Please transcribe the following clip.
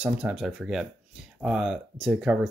Sometimes I forget to cover.